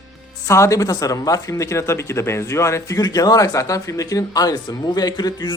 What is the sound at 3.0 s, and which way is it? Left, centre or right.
A man's voice, left.